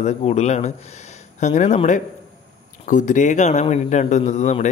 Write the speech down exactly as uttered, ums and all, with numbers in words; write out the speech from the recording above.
കൂടുതലാണ്. അങ്ങനെ നമ്മുടെ കുതിരയെ കാണാൻ വേണ്ടിയിട്ടാണ് ഇന്നത്തെ നമ്മുടെ.